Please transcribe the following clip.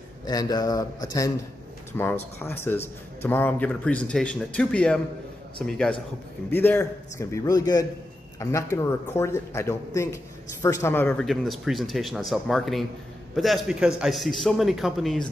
And attend tomorrow's classes. Tomorrow I'm giving a presentation at 2 p.m. Some of you guys, I hope you can be there. It's going to be really good. I'm not going to record it, I don't think. It's the first time I've ever given this presentation on self-marketing, but that's because I see so many companies